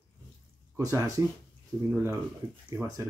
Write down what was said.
Cosas así. Estoy viendo que va a ser.